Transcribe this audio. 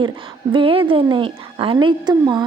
வேதனை அனைத்தும்.